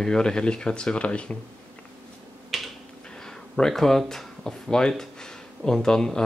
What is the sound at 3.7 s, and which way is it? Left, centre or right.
Speech, centre.